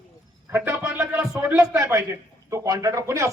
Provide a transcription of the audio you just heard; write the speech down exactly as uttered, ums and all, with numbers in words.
खड्डा पाडला त्याला सोडलंच नाही पाहिजे. तो कॉन्ट्रॅक्टर कोणी असो.